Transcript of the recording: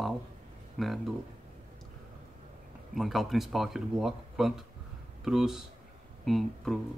Né, do mancal principal aqui do bloco, quanto para os